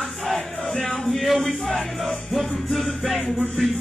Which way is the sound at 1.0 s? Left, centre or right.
Centre.